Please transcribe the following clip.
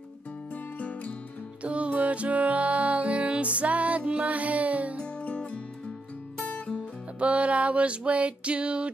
The words were all inside my head, but I was way too